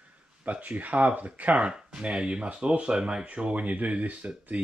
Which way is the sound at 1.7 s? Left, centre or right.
Right.